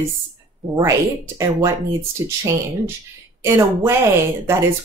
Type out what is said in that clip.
Right and what needs to change in a way that is